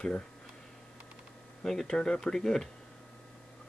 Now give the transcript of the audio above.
Here. I think it turned out pretty good.